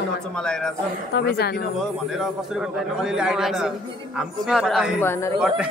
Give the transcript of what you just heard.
अचम्म लागिरहेको छ। तपाईँ जानु। किन भयो भनेर, कसरी भयो भनेर अलिअलि आइडिया त हमको भी पता सर आउनु है। भएन रे।